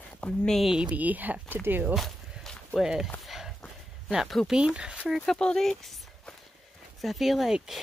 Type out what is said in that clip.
Maybe have to do with not pooping for a couple of days. So I feel like